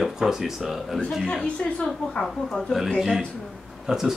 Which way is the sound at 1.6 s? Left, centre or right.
Centre.